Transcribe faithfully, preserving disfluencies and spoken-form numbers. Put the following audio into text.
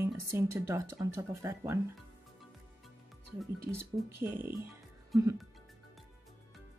A center dot on top of that one. So it is okay.